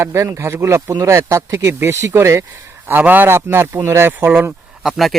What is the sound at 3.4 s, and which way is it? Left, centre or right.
Speech, right.